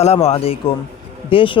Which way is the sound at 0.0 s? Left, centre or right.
Left.